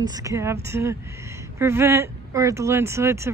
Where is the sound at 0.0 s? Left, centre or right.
Centre.